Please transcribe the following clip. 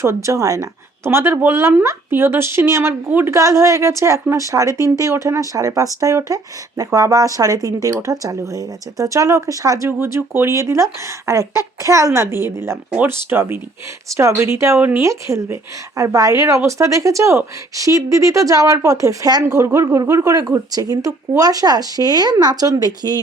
সহ্য হয় না। তোমাদের বললাম না প্রিয়দর্শিনী আমার গুড গার্ল হয়ে গেছে, এখন আর 3:30-য় ওঠে না, 5:30টায় ওঠে। দেখো আবার 3:30-য় ওঠা চালু হয়ে গেছে। তো চলো ওকে সাজুগুজু করিয়ে দিলাম আর একটা খেলনা দিয়ে দিলাম ওর স্ট্রবেরিটা ও নিয়ে খেলবে। আর বাইরের অবস্থা দেখেছো? শীত দিদি তো যাওয়ার পথে ফ্যান ঘুরঘুর ঘুরঘুর করে ঘুরছে, কিন্তু কুয়াশা সে নাচন দেখিয়েই।